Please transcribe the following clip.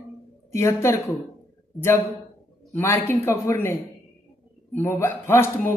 73 को जब मार्किन कपूर ने फर्स्ट।